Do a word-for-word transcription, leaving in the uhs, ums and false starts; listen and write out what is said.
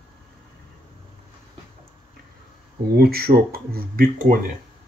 Лучок в беконе.